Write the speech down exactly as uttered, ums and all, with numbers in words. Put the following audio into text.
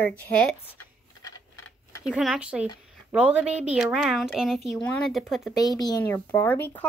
Kit. You can actually roll the baby around, and if you wanted to put the baby in your Barbie car,